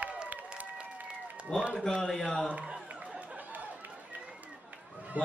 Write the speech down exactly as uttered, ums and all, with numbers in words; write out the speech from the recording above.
On kaljaa.